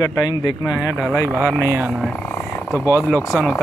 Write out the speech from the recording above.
का टाइम देखना है, ढलाई बाहर नहीं आना है तो बहुत नुकसान होता।